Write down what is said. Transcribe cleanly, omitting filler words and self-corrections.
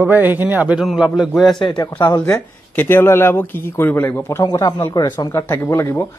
সেইখিনি আবেদন ওলাবলৈ গৈ আছে। এতিয়া কথা হ'ল যে কেতিয়ালৈ ওলাব, কি কি কৰিব লাগিব। প্ৰথম কথা, আপোনালোকৰ ৰেচন কাৰ্ড থাকিব লাগিব।